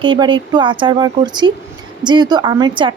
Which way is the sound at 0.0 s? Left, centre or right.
Centre.